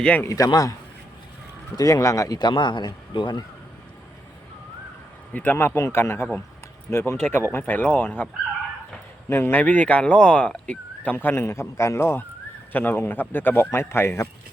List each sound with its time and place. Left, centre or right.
0.3 s speech: left
2.4 s speech: left
5.3 s speech: left
7.6 s speech: centre
9.3 s speech: left